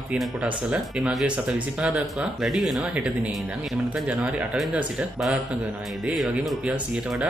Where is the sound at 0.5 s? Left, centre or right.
Centre.